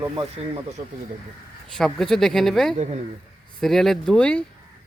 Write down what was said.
লম্বা, শিং মাথা সব কিছু দেখবে। সব কিছু দেখে নেবে। দেখে নেবে। সিরিয়ালের 2।